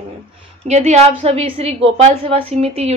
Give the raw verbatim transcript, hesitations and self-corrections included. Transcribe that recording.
यदि आप सभी श्री गोपाल सेवा समिति।